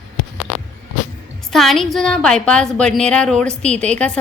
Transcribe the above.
स्थानिक जुना bypass Badnera road स्थित एका.